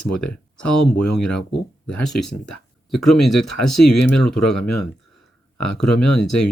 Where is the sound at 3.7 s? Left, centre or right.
Left.